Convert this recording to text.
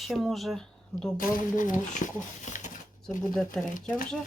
Ще, може, добавлю ложку. Це буде третя вже.